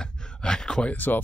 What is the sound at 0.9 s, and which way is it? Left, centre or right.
Speech, left.